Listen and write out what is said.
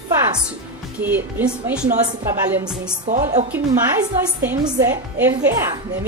Fácil, que principalmente nós que trabalhamos em escola, é o que mais nós temos é EVA, não é